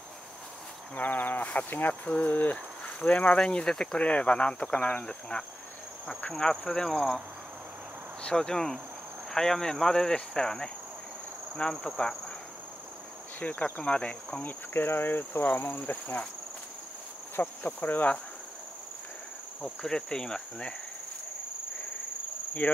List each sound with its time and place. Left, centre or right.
0.9 s speech: left; by 5.4 s centre
6.3 s speech: centre
8.2 s speech: centre
11.8 s speech: centre
13.4 s speech: left
14.4 s speech: left
17.4 s speech: left
19.6 s speech: centre
22.6 s speech: left